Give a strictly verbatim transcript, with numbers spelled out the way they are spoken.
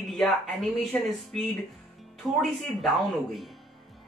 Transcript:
या animation speed थोड़ी सी down हो गई है।